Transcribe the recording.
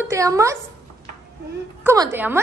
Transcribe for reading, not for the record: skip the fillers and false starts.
¿Te llamas? ¿Cómo te llamas?